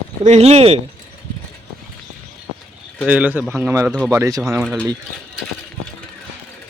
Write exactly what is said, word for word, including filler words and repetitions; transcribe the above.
দেখলি তো এই হলো সে ভাঙ্গা মেলা, দেখো বাড়িয়েছে ভাঙ্গা মেলা লিগ।